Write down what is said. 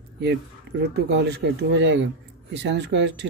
ये रूट 2 का whole square 2 हो जाएगा, ये साइन स्क्वायर।